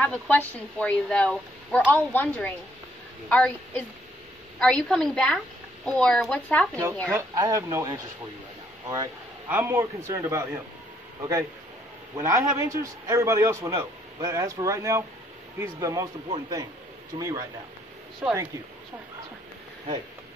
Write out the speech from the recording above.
I have a question for you, though. We're all wondering, are you coming back, or what's happening here? I have no answers for you right now, all right? I'm more concerned about him, okay? When I have answers, everybody else will know. But as for right now, he's the most important thing to me right now. Sure. Thank you. Sure. Hey.